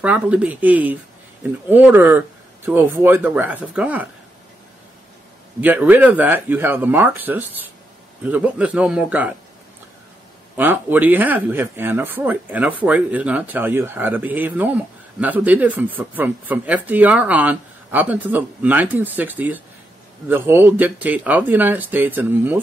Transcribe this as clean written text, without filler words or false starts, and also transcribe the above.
Properly behave in order to avoid the wrath of God. Get rid of that, you have the Marxists who say, well, there's no more God. Well, what do you have? You have Anna Freud. Anna Freud is going to tell you how to behave normal. And that's what they did from FDR on up into the 1960s. The whole dictate of the United States and most